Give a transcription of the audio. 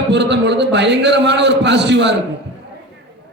பொருத்தும் பொழுது பயங்கரமான ஒரு பாசிட்டிவா இருக்கும்.